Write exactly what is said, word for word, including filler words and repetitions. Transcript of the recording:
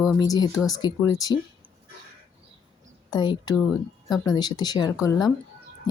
আমি যেহেতু আজকে করেছি, তাই একটু আপনাদের সাথে শেয়ার করলাম।